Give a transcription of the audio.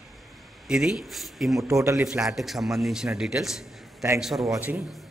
ఇది టోటల్లీ ఫ్లాట్కి సంబంధించిన details. Thanks for watching.